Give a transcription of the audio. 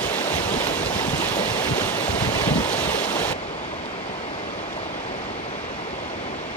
(no speech)